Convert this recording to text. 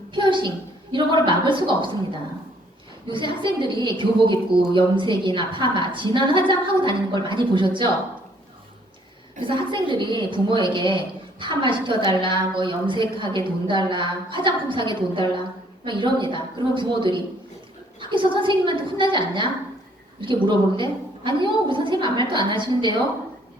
피어싱 이런 거를 막을 수가 없습니다. 요새 학생들이 교복 입고 염색이나 파마, 진한 화장하고 다니는 걸 많이 보셨죠? 그래서 학생들이 부모에게 파마 시켜달라, 뭐 염색하게 돈 달라, 화장품 사게 돈 달라 막 이럽니다. 그러면 부모들이 학교에서 선생님한테 혼나지 않냐? 이렇게 물어보는데 아니요, 우리 선생님 아무 말도 안 하시는데요.